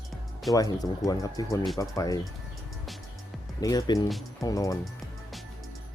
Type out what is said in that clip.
ที่ว่าเห็นสมควรครับที่ควรมีปลั๊กไฟ นี่ก็เป็นห้องนอน